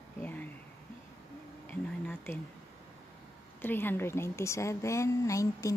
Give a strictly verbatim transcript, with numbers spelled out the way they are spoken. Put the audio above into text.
Yan. Ano natin? three hundred ninety-seven, nineteen.